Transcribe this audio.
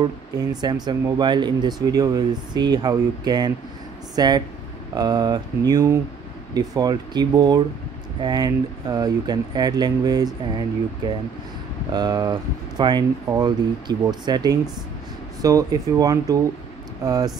In Samsung mobile. In this video we will see how you can set a new default keyboard, and you can add language and you can find all the keyboard settings. So if you want to